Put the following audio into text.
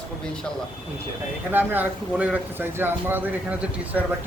করবে ইনশাল্লাহ। হ্যাঁ, এখানে আমি আরেকটু বলে রাখতে চাই যে আমাদের এখানে যে টিচার বা।